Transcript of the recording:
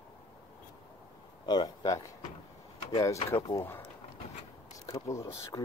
All right, back. Yeah, there's a couple little screws.